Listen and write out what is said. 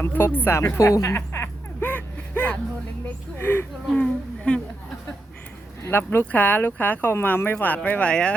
มภพสามภูมิ สารตัวเล็กๆทั่วโลก รับลูกค้าลูกค้าเข้ามาไม่หวาดไม่ไหวอะ